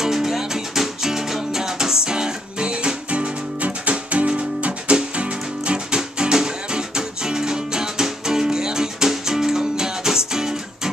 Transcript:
Gabby, would you come down beside me? Gabby, would you come down the road? Gabby, would you come down to stay?